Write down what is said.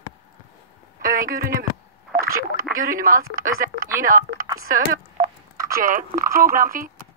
Öğe görünümü. C. Görünüm alt. Özel. Yeni A. S. C. Program fi.